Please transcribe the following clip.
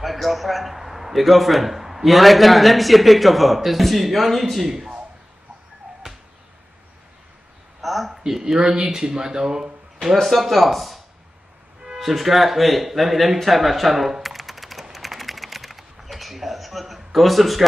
My girlfriend? Your girlfriend. Yeah, let me see a picture of her. YouTube, you're on YouTube. Huh? You're on YouTube, my dog. Well, sub to us. Subscribe. Wait, let me type my channel. Actually has. Go subscribe.